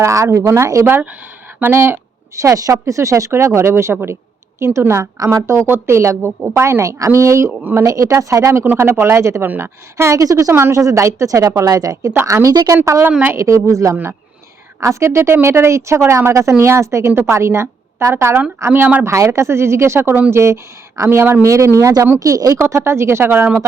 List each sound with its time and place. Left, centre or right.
0.0 s speech: right
8.6 s speech: right
10.2 s a woman's voice: right
10.5 s a woman's voice: right
12.2 s speech: right
13.9 s speech: right
14.8 s a woman's voice: right
22.6 s speech: right